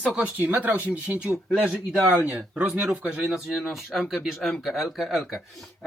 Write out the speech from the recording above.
Wysokości 1,80 m leży idealnie. Rozmiarówka, jeżeli na co dzień nosisz M, bierz M, L, L.